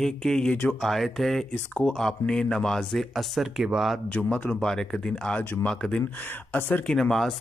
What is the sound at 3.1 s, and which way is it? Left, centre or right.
Speech, centre.